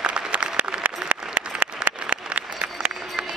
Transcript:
In the junior B